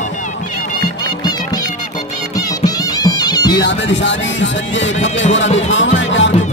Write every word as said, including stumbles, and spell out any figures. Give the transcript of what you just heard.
पीर आमिर शाह जी सज्जे खब्बे घोड़ा दिखावना।